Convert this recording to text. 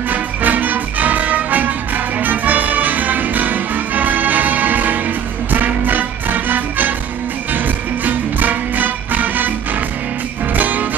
(no speech)